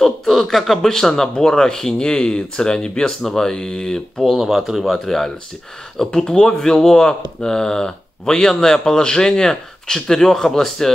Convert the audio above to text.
Тут, как обычно, набор ахинеи Царя Небесного и полного отрыва от реальности. Путло ввело военное положение в четырех областях.